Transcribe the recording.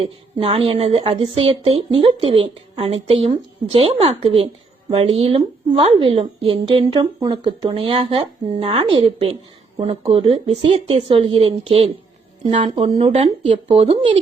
நான் எனது அதிசயத்தை நிகழ்த்துவேன். அனைத்தையும் ஜெயமாக்குவேன். வழியிலும் வாழ்விலும் என்றென்றும் உனக்கு துணையாக நான் இருப்பேன். உனக்கு ஒரு விஷயத்தை சொல்கிறேன், கேள். நான் உன்னுடன் எப்போதும்.